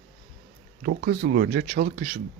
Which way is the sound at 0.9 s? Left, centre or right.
Right.